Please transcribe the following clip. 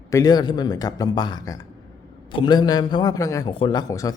ไปเลือกที่มันเหมือนกับลำบากอะ่ะ ผมเลยทำนายเพราะว่าพลังงานของคนรักของชาว